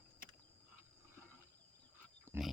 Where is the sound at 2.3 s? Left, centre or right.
Right.